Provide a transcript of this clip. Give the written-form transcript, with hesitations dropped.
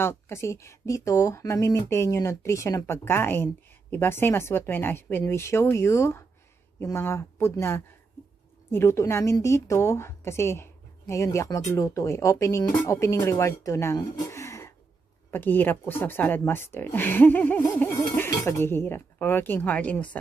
Kasi dito, mamimaintain yung nutrition ng pagkain. Diba? Same as what when we show you yung mga food na niluto namin dito. Kasi ngayon di ako magluluto eh. Opening reward to ng paghihirap ko sa Saladmaster. Paghihirap. For working hard in